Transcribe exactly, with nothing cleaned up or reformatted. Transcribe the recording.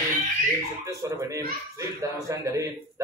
శ్రీం శక్తిస్వరూపిణీం శ్రీం ధర్మశంకరీం.